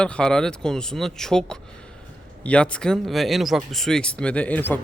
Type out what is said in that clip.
Hararet konusunda çok yatkın ve en ufak bir su eksiltmede, en ufak